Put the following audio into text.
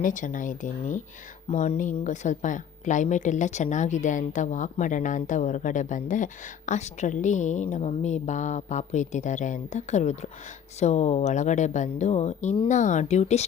ಚೆನ್ನಾಗಿದ್ದೀನಿ. ಮಾರ್ನಿಂಗ್ ಸ್ವಲ್ಪ ಕ್ಲೈಮೇಟ್ ಎಲ್ಲ ಚೆನ್ನಾಗಿದೆ ಅಂತ ವಾಕ್ ಮಾಡೋಣ ಅಂತ ಹೊರಗಡೆ ಬಂದೆ. ಅಷ್ಟರಲ್ಲಿ ನಮ್ಮ ಮಮ್ಮಿ ಬಾ ಪಾಪು ಎದ್ದಿದ್ದಾರೆ ಅಂತ ಕರೆದ್ರು. ಸೊ ಒಳಗಡೆ ಬಂದು ಇನ್ನು ಡ್ಯೂಟಿ.